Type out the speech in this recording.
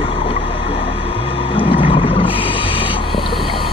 (no speech)